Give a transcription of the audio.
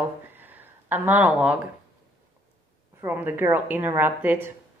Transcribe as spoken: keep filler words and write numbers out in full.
A monologue from The Girl Interrupted.